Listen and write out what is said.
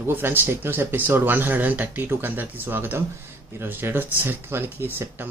Friends, tech news episode 132కి అందరికీ స్వాగతం. ఈరోజు డేట్ వచ్చేసరికి మనకి సెప్టెంబర్.